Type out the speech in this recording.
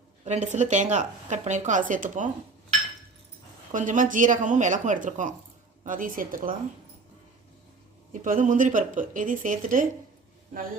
2 சில்லு தேங்காய் கட் பண்ணியிருக்கோம், அதை சேர்த்துப்போம். கொஞ்சமாக ஜீரகமும் மிளகும் எடுத்துருக்கோம், அதையும் சேர்த்துக்கலாம். இப்போ வந்து முந்திரி பருப்பு இதையும் சேர்த்துட்டு நல்லா.